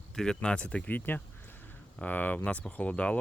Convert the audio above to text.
19 квітня. В нас похолодало.